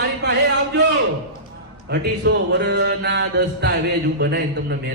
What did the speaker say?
મારી પાસે આવજો. 250 વર્ષના દસ્તાવેજ હું બનાવીને તમને.